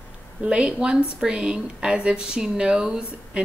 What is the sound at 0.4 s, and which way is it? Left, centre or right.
A woman's voice, centre.